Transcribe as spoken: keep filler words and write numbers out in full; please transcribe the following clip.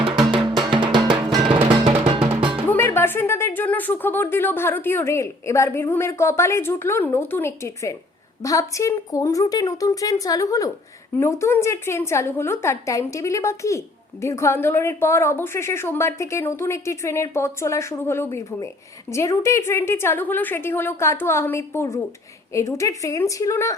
বীরভূমের বাসিন্দাদের জন্য সুখবর দিল ভারতীয় রেল। এবার বীরভূমের কপালে জুটল নতুন একটি ট্রেন। ভাবছেন কোন রুটে নতুন ট্রেন চালু হলো? নতুন যে ট্রেন চালু হলো তার টাইম টেবিলে বা কি? দীর্ঘ আন্দোলনের পর অবশেষে সোমবার থেকে নতুন একটি ট্রেনের পথ চলা শুরু হলো বীরভূমে। যে রুটে এই ট্রেনটি চালু হলো সেটি হলো কাটোয়া আহমেদপুর রুট। এই রুটে ট্রেন ছিল না।